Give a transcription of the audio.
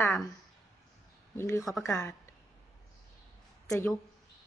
ตาม หญิงลีขอประกาศ จะยุบ